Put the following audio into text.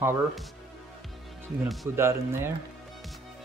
Cover. So I'm gonna put that in there.